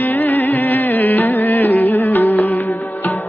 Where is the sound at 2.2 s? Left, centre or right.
Left.